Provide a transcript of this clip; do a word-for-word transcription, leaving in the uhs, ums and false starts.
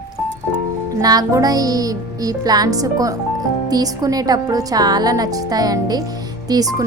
నాకు కూడా ఈ ఈ ప్లాంట్స్ తీసుకునేటప్పుడు చాలా నచ్చుతాయండి. తీసుకునే.